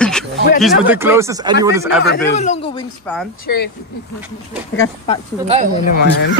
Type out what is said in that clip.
He's been the closest anyone has ever been. I have a longer wingspan. True. I got back to the Oh, never mind.